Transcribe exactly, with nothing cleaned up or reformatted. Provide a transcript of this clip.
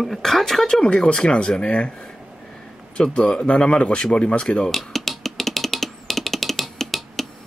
カチカチ音も結構好きなんですよね。ちょっとななまるご絞りますけど。